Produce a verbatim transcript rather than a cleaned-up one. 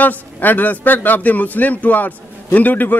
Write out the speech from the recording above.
And respect of the Muslim towards Hindu.